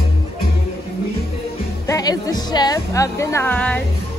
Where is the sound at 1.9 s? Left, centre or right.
Centre.